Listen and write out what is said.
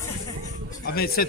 I mean, said.